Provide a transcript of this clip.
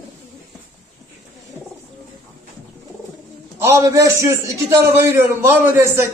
Abi 500 iki tarafa yürüyorum. Var mı destek?